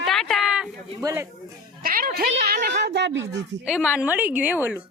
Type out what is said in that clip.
ટાટા બોલે. કાળો ઠેલો આને હાવ દાબી દીધી. એ માન મળી ગયું એ ઓલું.